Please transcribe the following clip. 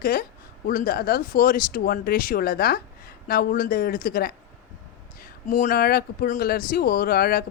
உளுந்து, அதாவது 4:1 ரேஷியோவில் தான் நான் உளுந்தை எடுத்துக்கிறேன். 3 ஆழாக்கு புழுங்கலரிசி, 1 ஆழாக்கு.